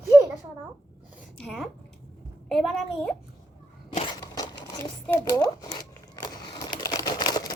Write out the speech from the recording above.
এটা সরাও। হ্যাঁ, এবার আমি চিপস দেবো।